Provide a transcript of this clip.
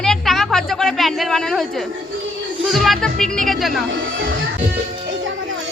অনেক টাকা খরচা করে প্যান্ডেল বানানো হয়েছে শুধুমাত্র পিকনিকের জন্য।